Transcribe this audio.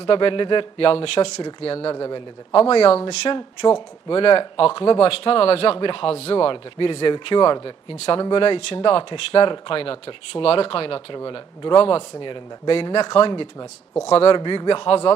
Da bellidir, yanlışa sürükleyenler de bellidir. Ama yanlışın çok böyle aklı baştan alacak bir hazzı vardır, bir zevki vardır. İnsanın böyle içinde ateşler kaynatır, suları kaynatır böyle. Duramazsın yerinde. Beynine kan gitmez. O kadar büyük bir haz.